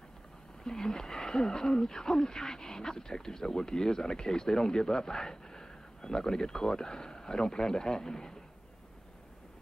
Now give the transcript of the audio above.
Len, hold me tight. These detectives that work years on a case, they don't give up. I'm not going to get caught. I don't plan to hang.